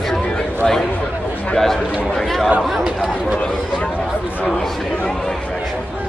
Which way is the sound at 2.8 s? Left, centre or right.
Centre.